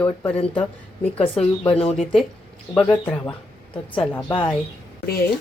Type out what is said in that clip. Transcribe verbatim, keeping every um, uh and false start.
शेवटपर्यंत मी कसं बनवले ते बघत राहा. तर चला, बाय.